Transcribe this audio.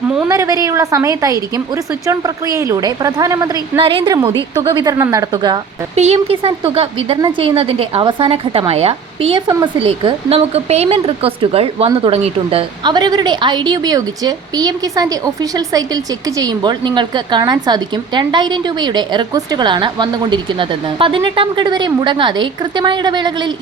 3:30 വരെയുള്ള സമയത്തായിരിക്കും ഒരു സ്വിച്ച് ഓൺ പ്രക്രിയയിലൂടെ പ്രധാനമന്ത്രി നരേന്ദ്രമോദി തുക വിതരണം നടത്തുക. PM Kisan തുക വിതരണം ചെയ്യുന്നതിന്റെ അവസാന ഘട്ടമായ PFMSലേക്ക് നമുക്ക് പേയ്മെന്റ് റിക്വസ്റ്റുകൾ വന്നു തുടങ്ങിയിട്ടുണ്ട്. അവരവരുടെ ID ഉപയോഗിച്ച് PM കിസാന്റെ ഒഫീഷ്യൽ സൈറ്റിൽ ചെക്ക് ചെയ്യുമ്പോൾ നിങ്ങൾക്ക് കാണാൻ സാധിക്കും 2000 രൂപയുടെ റിക്വസ്റ്റുകളാണ് വന്നുകൊണ്ടിരിക്കുന്നതെന്ന്. 18-ാം ഗഡു വരെ മുടങ്ങാതെ കൃത്യമായ ഇടവേളകളിൽ.